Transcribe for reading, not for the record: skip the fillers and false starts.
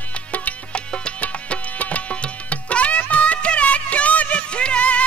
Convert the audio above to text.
कोई माजरे क्यों निथरे।